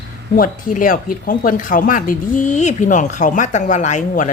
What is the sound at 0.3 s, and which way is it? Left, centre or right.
Speech, left.